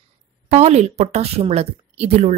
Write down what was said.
பாலில் பொட்டாசியம் உள்ளது. இதில் உள்ள